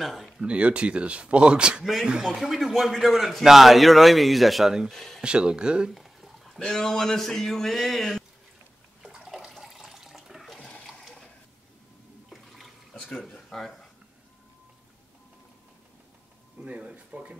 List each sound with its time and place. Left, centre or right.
0.0 s a man's voice: centre
0.4 s a man's voice: right
2.3 s a man's voice: centre
4.9 s a sound: centre
5.2 s a man's voice: centre
5.9 s a sound: centre
6.6 s a man's voice: centre
9.0 s bathtub: centre
9.5 s water: centre
10.6 s water: left
12.3 s water: centre
13.5 s speech: centre
16.5 s speech: right